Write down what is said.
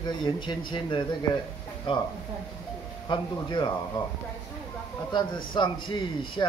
这个圆圈圈的那个啊宽度就好哈。啊，这样子上去下。